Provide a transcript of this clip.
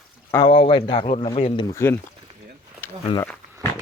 เอาไว้ดากรถนะ บ่เห็นติมื้อคืน นั่นล่ะ